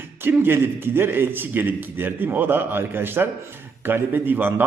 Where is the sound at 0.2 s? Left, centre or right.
Right.